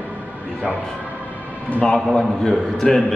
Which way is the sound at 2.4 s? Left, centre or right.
Centre.